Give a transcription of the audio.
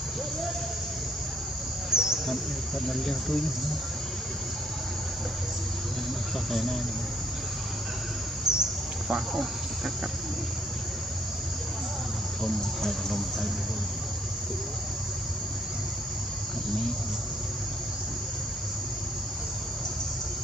គាត់មិនលៀងទូចហ្នឹងសោះតែណានេះ ខ្វះអូកាត់កាត់ ធំហើយលំហើយកាត់នេះ។